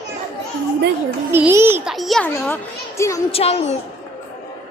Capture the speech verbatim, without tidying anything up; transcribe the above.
Ih, tak payahlah. Dia nak mencarut.